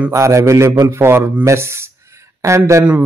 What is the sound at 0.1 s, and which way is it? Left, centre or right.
A man's voice, right.